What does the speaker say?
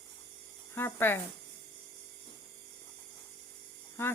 58